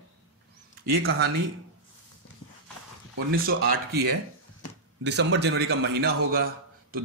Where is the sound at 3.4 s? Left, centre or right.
Right.